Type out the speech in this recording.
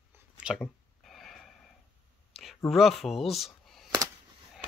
Second. Ruffles.